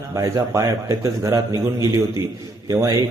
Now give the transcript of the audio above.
बायजा पाय आपटतच घरात निघून गेली होती. तेव्हा एक.